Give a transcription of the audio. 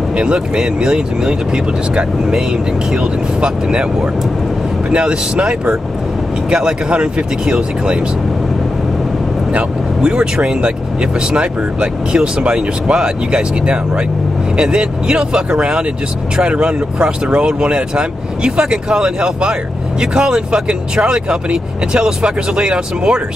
And look, man, millions and millions of people just got maimed and killed and fucked in that war. But now this sniper, he got like 150 kills, he claims. Now, we were trained, like, if a sniper, like, kills somebody in your squad, you guys get down, right? And then you don't fuck around and just try to run across the road one at a time. You fucking call in Hellfire. You call in fucking Charlie Company and tell those fuckers to lay down some mortars.